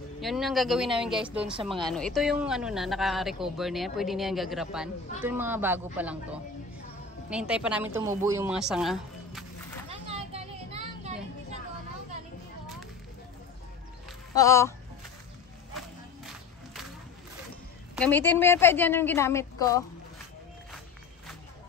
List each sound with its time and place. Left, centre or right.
0.2 s speech: centre
7.2 s speech: centre
9.8 s children playing: centre
14.3 s speech: centre
17.9 s a woman's voice: centre